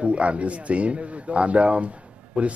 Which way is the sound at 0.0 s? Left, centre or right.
Right.